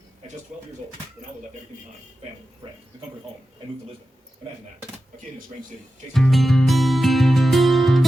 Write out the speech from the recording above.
At just 12 years old, Ronaldo left everything behind, family, friends, the comfort of home, and moved to Lisbon. Imagine that. A kid in a strange city, chasing a dream.